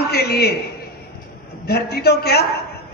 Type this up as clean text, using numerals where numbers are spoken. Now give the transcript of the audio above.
के लिए धरती तो क्या,